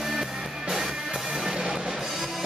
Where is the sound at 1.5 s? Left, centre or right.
Centre.